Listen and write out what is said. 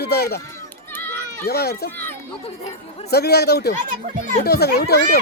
जा एकदा, ये बाहेर चल. सगळी एकदा उठव, उठव सगळे, उठव उठव.